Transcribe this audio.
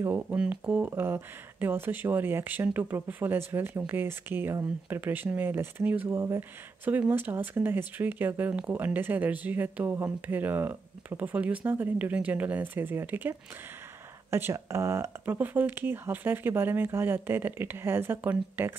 हो उनको they also show a reaction to propofol as well, क्योंकि इसकी प्रिपरेशन में लेसिथिन यूज़ हुआ हुआ है। So we must ask in the history कि अगर उनको अंडे से एलर्जी है तो हम फिर प्रोपोफोल यूज़ ना करें during general anaesthesia, ठीक है। अच्छा, प्रोपोफोल की हाफ लाइफ के बारे में कहा जाता है that it has a context।